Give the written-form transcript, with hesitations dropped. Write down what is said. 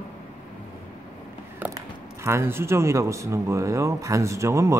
반수정이라고 쓰는 거예요. 반수정은